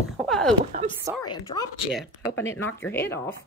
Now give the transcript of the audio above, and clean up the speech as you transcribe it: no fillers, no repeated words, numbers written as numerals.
Whoa, I'm sorry I dropped you. Hope I didn't knock your head off.